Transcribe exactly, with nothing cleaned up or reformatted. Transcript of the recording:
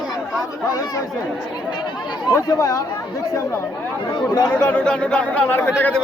হয়েছে ভাই, দেখছি আমরা। উঠান উঠান উঠান উঠান উঠান, আর কই টাকা দেবেন?